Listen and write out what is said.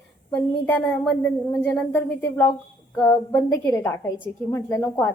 पण मी म्हणजे नंतर मी ते ब्लॉग बंद केले टाकायचे, की म्हटलं नको.